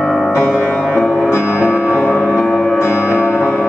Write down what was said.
(no speech)